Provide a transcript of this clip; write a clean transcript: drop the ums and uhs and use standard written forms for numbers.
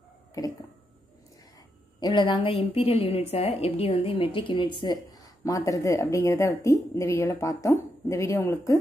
கிடைக்கும். இவ்வளோதாங்க இம்பீரியல் யூனிட்ஸை எப்படி வந்து மெட்ரிக் யூனிட்ஸு மாற்றுறது அப்படிங்கிறத பற்றி இந்த வீடியோவில் பார்த்தோம். இந்த வீடியோ உங்களுக்கு